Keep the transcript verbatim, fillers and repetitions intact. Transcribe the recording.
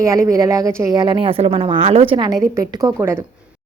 చేయాలి, వీళ్ళలాగా చేయాలని అసలు మనం ఆలోచన అనేది పెట్టుకోకూడదు.